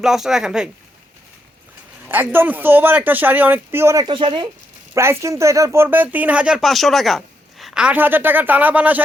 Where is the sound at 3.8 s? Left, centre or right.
Right.